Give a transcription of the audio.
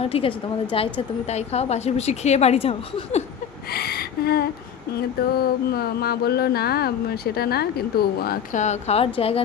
ঠিক আছে, তোমাদের যা ইচ্ছা তুমি তাই খাও, বাসি বুসি খেয়ে বাড়ি যাও। হ্যাঁ, তো মা বললো না সেটা না, কিন্তু খাওয়ার জায়গা।